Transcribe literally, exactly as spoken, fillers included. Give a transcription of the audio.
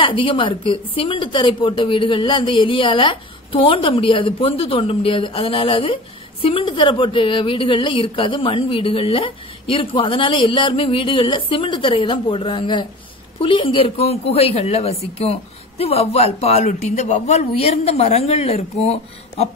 அதிகமா இருக்கு. சிமெண்ட் தரை போட்ட வீடுகள்ல அந்த எலியால தோண்ட முடியாது, பொந்து தோண்ட முடியாது. அதனால அது சிமெண்ட் தரை போட்ட வீடுகள்ல இருக்காது, மண் வீடுகள்ல இருக்கும். அதனால எல்லாருமே வீடுகள்ல சிமெண்ட் தரையை தான் போடுறாங்க. புலி எங்க இருக்கும்? குகைகள்ல வசிக்கும். இது வவ்வால், பாலூட்டி. இந்த வவ்வால் உயர்ந்த மரங்கள்ல இருக்கும்.